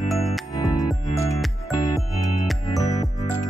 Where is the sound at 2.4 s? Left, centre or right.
Centre.